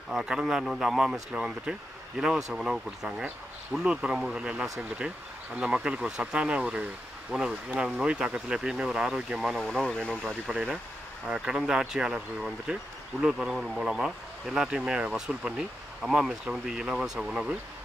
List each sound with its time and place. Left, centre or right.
0.1 s speech: centre
9.6 s speech: centre
10.5 s speech: centre
13.7 s speech: centre